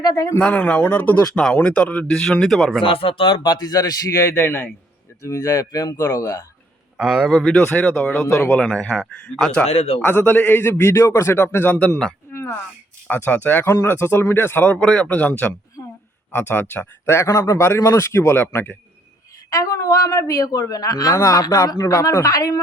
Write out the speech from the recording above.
দেখেন। না না না, ওনার তো দোষ না, উনি তো আর ডিসিশন নিতে পারবে না। চাচা তো আর বাতিজারে শিখাই দেয় নাই যে তুমি যাই প্রেম করো গা। এবার ভিডিও ছাইরা দাও, এটাও তো আর বলে নাই। হ্যাঁ, আচ্ছা। ভিডিও ছাইড়ে দাও। আচ্ছা, তাহলে এই যে ভিডিও করছে এটা আপনি জানতেন না? না। আচ্ছা আচ্ছা, এখন সোশ্যাল মিডিয়া ছাড়ার পরে আপনি জানছেন? হ্যাঁ। আচ্ছা আচ্ছা, তা এখন আপনার বাড়ির মানুষ কি বলে আপনাকে? এখন ও আমার বিয়ে করবে না। না, না, আমার বাড়ির।